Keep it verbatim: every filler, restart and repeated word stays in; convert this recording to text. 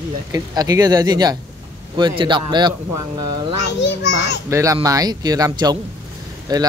Cái, à, cái kia là gì nhỉ? Quên chưa đọc đây không? Phượng Hoàng lam mái. Đây là mái, kia lam trống. Đây là.